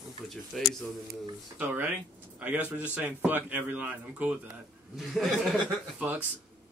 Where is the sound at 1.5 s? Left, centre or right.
Right.